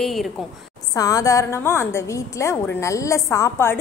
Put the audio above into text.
இருக்கும். சாதாரணமாக அந்த வீட்டில் ஒரு நல்ல சாப்பாடு.